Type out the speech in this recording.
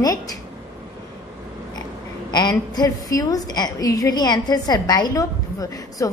Anther fused, usually anthers are bilobed, so